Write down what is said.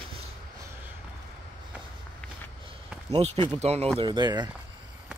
Most people don't know they're there.